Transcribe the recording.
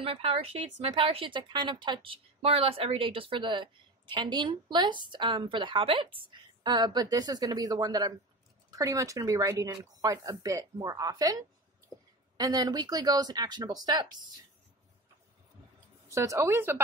My PowerSheets. My power sheets I kind of touch more or less every day just for the tending list, for the habits. But this is going to be the one that I'm pretty much going to be writing in quite a bit more often. And then weekly goals and actionable steps. So it's always about